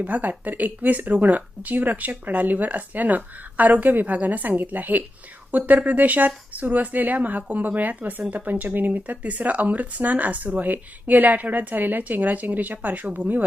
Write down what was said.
विभागात तर 21 रुग्ण जीवरक्षक प्रणालीवर असल्यानं आरोग्य विभागानं सांगितलं आहे. उत्तर प्रदेशात सुरू असलेल्या महाकुंभमेळ्यात वसंत पंचमीनिमित्त तिसरं अमृत स्नान आज सुरू आहे. गेल्या आठवड्यात झालेल्या चेंगराचेंगरीच्या पार्श्वभूमीवर.